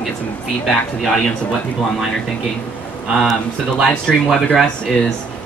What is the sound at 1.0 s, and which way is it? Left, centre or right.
Speech, centre.